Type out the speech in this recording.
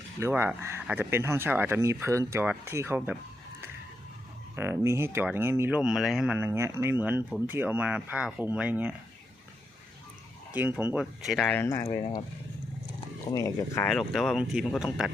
หรือว่าอาจจะเป็นห้องเช่าอาจจะมีเพิงจอดที่เขาแบบ มีให้จอดอย่างเงี้ยมีร่มอะไรให้มันอย่างเงี้ยไม่เหมือนผมที่เอามาผ้าคลุมไว้อย่างเงี้ย จริงผมก็เสียดายมันมากเลยนะครับ ก็ไม่อยากจะขายหรอกแต่ว่าบางทีมันก็ต้องตัด